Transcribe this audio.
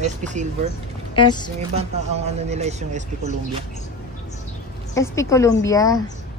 SP Silver. S Yung iba, ang ano nila is yung SP Columbia. SP Columbia.